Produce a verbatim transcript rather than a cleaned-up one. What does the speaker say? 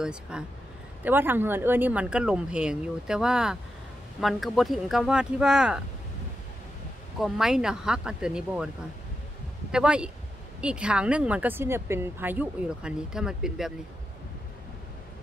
สิค่ะแต่ว่าทางเฮือนเอ้ยนี่มันก็ลมแหงอยู่แต่ว่า มันก็บ่ถึงกับว่าที่ว่า ก็ไม้นะฮักอันตัวนี้บ่ค่ะ แต่ว่า อีกทางนึงมันก็สิเนี่ยเป็นพายุอยู่หรอกค่ะนี่ถ้ามันเป็นแบบนี้